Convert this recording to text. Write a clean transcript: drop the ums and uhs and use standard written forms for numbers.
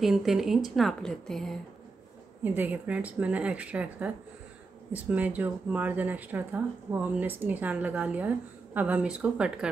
3-3 inch नाप लेते हैं। ये देखिए फ्रेंड्स, मैंने एक्स्ट्रा एक्स्ट्रा इसमें जो मार्जिन एक्स्ट्रा था वो हमने निशान लगा लिया है। अब हम इसको कट कर।